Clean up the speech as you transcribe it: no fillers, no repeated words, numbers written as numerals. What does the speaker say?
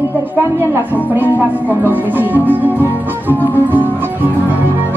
Intercambian las ofrendas con los vecinos.